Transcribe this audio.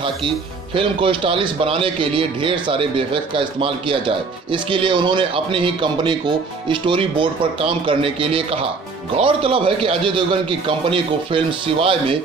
था कि फिल्म को स्टाइलिश बनाने के लिए ढेर सारे वीएफएक्स का इस्तेमाल किया जाए। इसके लिए उन्होंने अपनी ही कंपनी को स्टोरी बोर्ड पर काम करने के लिए कहा। गौरतलब है कि अजय देवगन की कंपनी को फिल्म सिवाय में